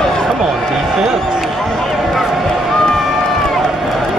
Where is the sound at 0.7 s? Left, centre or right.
Centre.